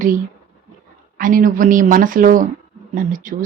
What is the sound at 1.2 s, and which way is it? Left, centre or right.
Speech, right.